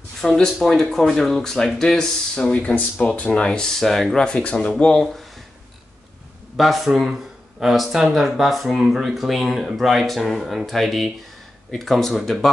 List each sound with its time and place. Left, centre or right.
0.4 s speech: centre
4.2 s speech: centre
6.5 s speech: centre